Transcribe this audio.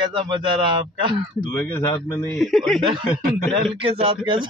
कैसा मजा रहा आपका? धुएं के साथ में नहीं। और नल के साथ कैसा?